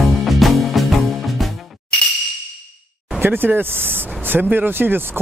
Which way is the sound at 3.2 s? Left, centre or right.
Right.